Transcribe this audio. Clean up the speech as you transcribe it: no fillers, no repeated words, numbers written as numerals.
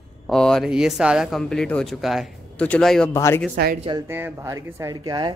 और ये सारा कंप्लीट हो चुका है। तो चलो भाई अब बाहर की साइड चलते हैं। बाहर की साइड क्या है।